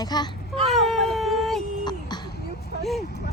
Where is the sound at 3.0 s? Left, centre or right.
Left.